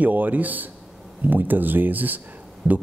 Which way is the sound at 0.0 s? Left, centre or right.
Right.